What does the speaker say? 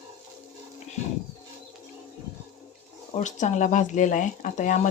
Oats चांगला भाजलेला आहे. आता यामध्ये.